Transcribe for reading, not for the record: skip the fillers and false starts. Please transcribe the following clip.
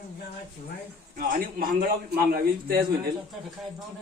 आणि मंगळावी तयार होईल. काय दोन.